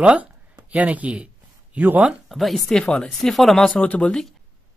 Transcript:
Ya'niki yo'g'on va istifola. Istifola mavzusini o'tib bo'ldik.